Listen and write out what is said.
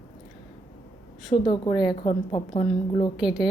সুন্দর করে এখন পপকর্নগুলো কেটে।